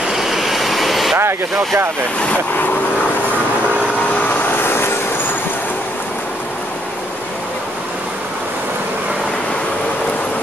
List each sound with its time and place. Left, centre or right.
0.1 s vehicle: centre
4.5 s vehicle: left